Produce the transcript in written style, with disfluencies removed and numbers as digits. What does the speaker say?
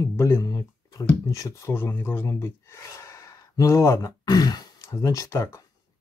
Блин, ну ничего сложного не должно быть. Ну да ладно. Значит так.